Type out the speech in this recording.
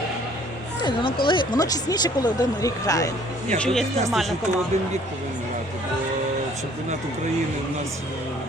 Ні, воно чесніше, коли один рік грає. Якщо Ні, то є нормальна ясно, що то команда. один рік повинен грати, бо чемпіонат України у нас.